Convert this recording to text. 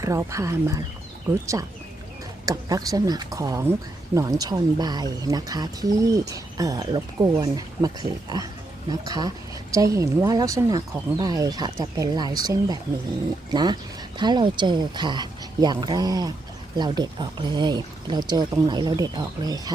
เราพามารู้จัก กับลักษณะของหนอนชอนใบนะคะที่ รบกวนมะเขือ นะคะ จะเห็นว่าลักษณะของใบค่ะจะเป็นลายเส้นแบบนี้นะ ถ้าเราเจอค่ะอย่างแรกเราเด็ดออกเลย เราเจอตรงไหนเราเด็ดออกเลยค่ะ